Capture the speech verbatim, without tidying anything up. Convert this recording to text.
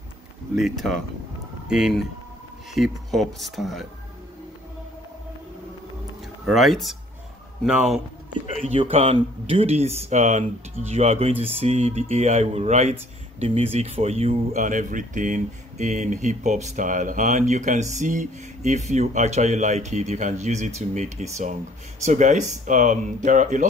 Later in hip hop style. Right now, you can do this and you are going to see the A I will write the music for you and everything in hip hop style, and you can see if you actually like it, you can use it to make a song. So guys, um, there are a lot